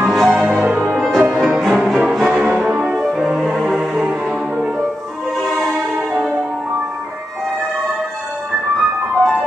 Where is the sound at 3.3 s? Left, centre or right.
Centre.